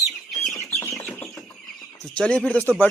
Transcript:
तो चलिए फिर दोस्तों बर्ड।